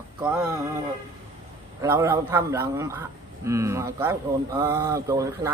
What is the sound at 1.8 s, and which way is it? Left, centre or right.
Speech, centre.